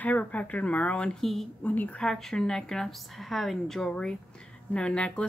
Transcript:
Chiropractor tomorrow, and when he cracks your neck, you're not supposed to have any jewelry, no necklace.